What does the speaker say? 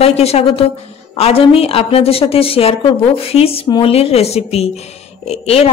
সবাইকে স্বাগত। আজ আমি আপনাদের সাথে শেয়ার করব ফিশ মলির রেসিপি। এর